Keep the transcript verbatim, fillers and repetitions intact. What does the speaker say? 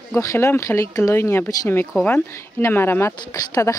Гоҳ хелоам хеле гулои необычный мекованд. Ина марамат киртада.